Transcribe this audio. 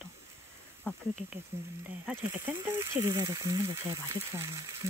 또 와플 기계 굽는데 사실 이렇게 샌드위치 기계로 굽는 게 제일 맛있어요.